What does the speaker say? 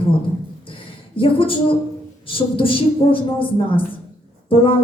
Роду. Я хочу, щоб в душі кожного з нас палала.